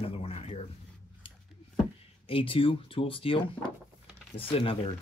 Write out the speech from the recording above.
Another one out here. A2 tool steel. This is another.